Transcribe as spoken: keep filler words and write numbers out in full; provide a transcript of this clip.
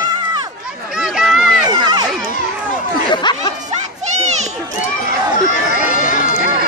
Let's go, guys!